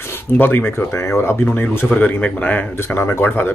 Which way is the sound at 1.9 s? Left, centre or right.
Left.